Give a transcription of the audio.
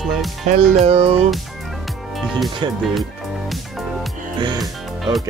Like, hello. You can do it. Okay.